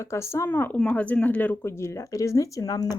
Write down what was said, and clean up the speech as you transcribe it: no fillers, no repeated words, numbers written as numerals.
Така сама у магазинах для рукоділля. Різниці нам немає.